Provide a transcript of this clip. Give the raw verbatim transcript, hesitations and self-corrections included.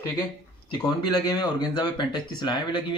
ठीक है, तिकोन भी लगे हुए हैं, ऑर्गेन्जा पे पेंटेक्स की सिलाइयाँ भी लगी हुई।